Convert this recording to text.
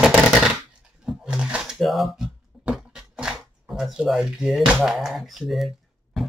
and stuff. That's what I did by accident.